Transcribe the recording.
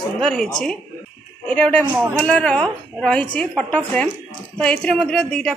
ସୁନ୍ଦର ହେଇଛି। ଏଇଟା ଗୋଟେ ମହଲର ରହିଛି ଫଟୋ ଫ୍ରେମ୍। ତ ଏଥିରେ ମଧ୍ୟ ଦିଟା।